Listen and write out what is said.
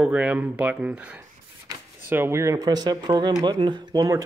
Program button. So we're going to press that program button one more